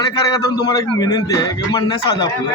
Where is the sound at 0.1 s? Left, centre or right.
Centre.